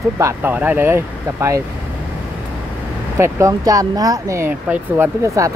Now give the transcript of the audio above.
ฟุตบาทต่อได้เลย จะไป แฟลตคลองจันทน์นะฮะนี่ไปสวนพฤกษศาสตร์